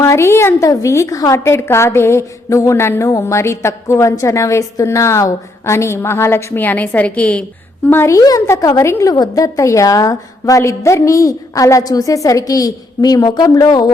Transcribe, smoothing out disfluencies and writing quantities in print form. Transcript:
మరీ అంత weak hearted కాదే, నువ్వు నన్ను మరీ తక్కువ అంచనా వేస్తున్నావు అని మహాలక్ష్మి అనేసరికి, మరీ అంత కవరింగ్లు వద్దత్తయ్యా, వాళ్ళిద్దరినీ అలా చూసేసరికి మీ ముఖంలో